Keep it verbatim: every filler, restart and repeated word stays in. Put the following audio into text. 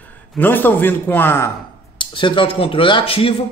Não estão vindo com a central de controle ativa.